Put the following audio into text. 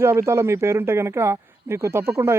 జాబితాలో మీ పేరుంటే కనుక మీకు తప్పకుండా.